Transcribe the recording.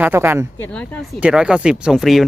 คาเท่ากัน 790 790 ส่งฟรี